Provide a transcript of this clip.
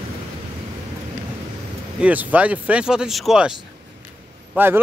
Isso, vai de frente, volta de costas. Vai,